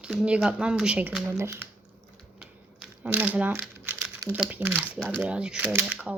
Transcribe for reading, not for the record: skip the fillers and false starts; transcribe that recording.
İkinci katman bu şekildedir. Ben mesela yapayım, mesela birazcık şöyle.